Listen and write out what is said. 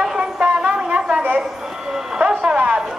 センターの皆さんです。当社は。